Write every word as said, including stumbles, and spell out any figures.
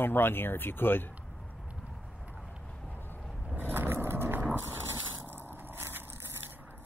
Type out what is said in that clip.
Home run here if you could.